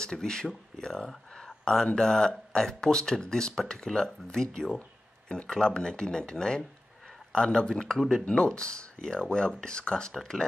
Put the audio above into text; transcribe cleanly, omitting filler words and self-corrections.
Issue, yeah, and I've posted this particular video in Club 1999, and I've included notes, yeah, where I've discussed at length.